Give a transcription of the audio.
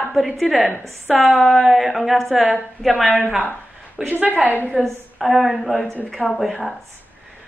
But it didn't, so I'm gonna have to get my own hat, which is okay because I own loads of cowboy hats.